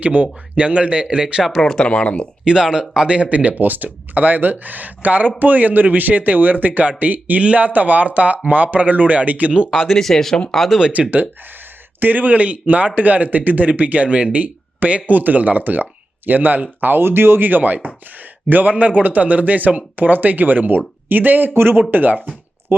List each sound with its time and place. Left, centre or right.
0.0 s speech: right
1.0 s speech: centre
1.5 s speech: centre
1.7 s speech: left
2.4 s speech: centre
3.2 s a man's voice: right
9.9 s speech: centre
11.0 s speech: centre
11.9 s speech: right
16.8 s a man's voice: right
21.5 s speech: right